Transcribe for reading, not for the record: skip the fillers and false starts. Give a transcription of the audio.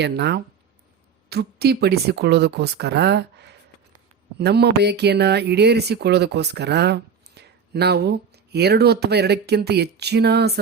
ತೃಪ್ತಿಪಡಿಸಿಕೊಳ್ಳೋದಕ್ಕೋಸ್ಕರ, ನಮ್ಮ ಬಯಕೆಯನ್ನು ಈಡೇರಿಸಿಕೊಳ್ಳೋದಕ್ಕೋಸ್ಕರ ನಾವು ಎರಡು ಅಥವಾ ಎರಡಕ್ಕಿಂತ ಹೆಚ್ಚಿನ.